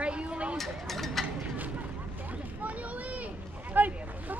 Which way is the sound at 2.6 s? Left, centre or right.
Right.